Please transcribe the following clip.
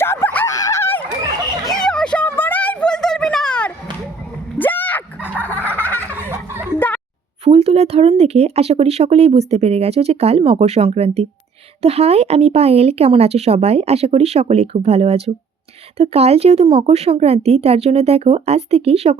কি অসম্ভব, এই ফুল তুলবি না আর। যাক। ফুল তোলার ধরন দেখে আশা করি সকলেই বুঝতে পেরে গেছো যে কাল মকর সংক্রান্তি। তো হাই, আমি পায়েল, কেমন আছো সবাই? আশা করি সকলেই খুব ভালো আছো। তো কাল যেহেতু মকর সংক্রান্তি, তার জন্য দেখো আজ থেকেই সকল।